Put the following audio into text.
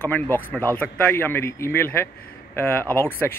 Comment box में डाल सकता है, या मेरी ईमेल है अबाउट सेक्शन।